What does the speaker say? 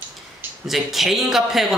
이제 개인 카페거나.